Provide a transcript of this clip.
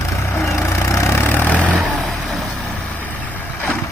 (no speech)